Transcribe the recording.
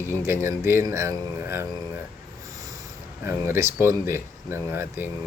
Ganyan din ang responde ng ating